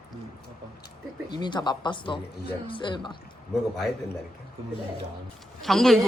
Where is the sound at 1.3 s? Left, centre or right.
Centre.